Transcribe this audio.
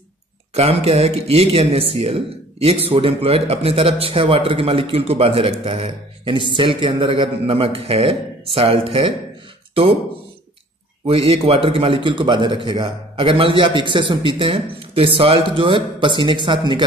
काम क्या है कि एक NaCl, एक सोडियम क्लोराइड अपने तरफ 6 वाटर के मॉलिक्यूल को बांधे रखता है। यानी सेल के अंदर अगर नमक है, साल्ट है, तो वो एक वाटर के मॉलिक्यूल को बांधे रखेगा। अगर मान लीजिए आप एक्सेस में पीते हैं तो ये साल्ट जो है पसीने के साथ निकल।